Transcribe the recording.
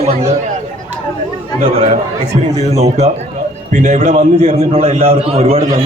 വന്ന് എന്താ പറയാ, എക്സ്പീരിയൻസ് ചെയ്ത് നോക്കുക. പിന്നെ ഇവിടെ വന്നു ചേർന്നിട്ടുള്ള എല്ലാവർക്കും ഒരുപാട് നന്ദി.